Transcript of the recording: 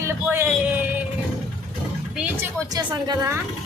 వెళ్ళిపోయే బీచ్కి వచ్చేసాం కదా.